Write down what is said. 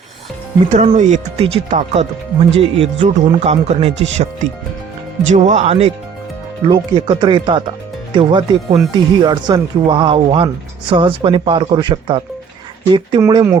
मित्रांनो, एकतेची ताकद म्हणजे एकजूट होऊन काम करण्याची शक्ती. जेव्हा अनेक लोक एकत्र येतात, तेव्हा ते कोणतीही अडचण किंवा आव्हान सहजपणे पार करू शकतात. एकतेमुळे.